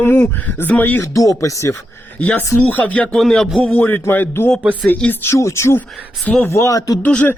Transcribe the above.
З моїх дописів. Я слухав, як вони обговорюють мої дописи, і чув слова. Тут дуже.